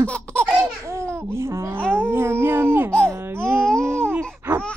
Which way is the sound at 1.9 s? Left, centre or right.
Right.